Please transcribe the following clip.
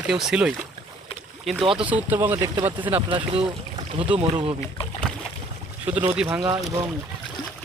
কেউ ছিলই, কিন্তু অথচ উত্তরবঙ্গে দেখতে পাচ্ছেন আপনারা শুধু ধুধু মরুভূমি, শুধু নদী ভাঙা এবং।